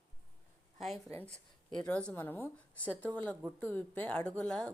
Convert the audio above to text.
Hi friends, ఈరోజు మనము శత్రువుల గుట్టు విప్పే అడుగుల.